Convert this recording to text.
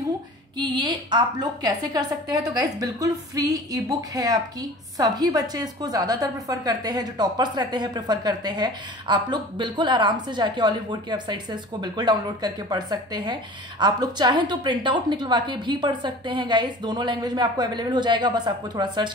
हूँ कि ये आप लोग कैसे कर सकते हैं। तो गाइस बिल्कुल फ्री ई बुक है आपकी, सभी बच्चे इसको ज़्यादातर प्रेफर करते हैं, जो टॉपर्स रहते हैं प्रेफर करते हैं। आप लोग बिल्कुल आराम से जाके ऑलिव बोर्ड की वेबसाइट से इसको बिल्कुल डाउनलोड करके पढ़ सकते हैं। आप लोग चाहें तो प्रिंट आउट निकलवा के भी पढ़ सकते हैं गाइस, दोनों लैंग्वेज में आपको अवेलेबल हो जाएगा, बस आपको थोड़ा सर्च।